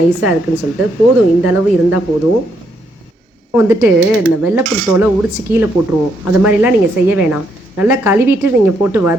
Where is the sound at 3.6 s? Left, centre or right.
Centre.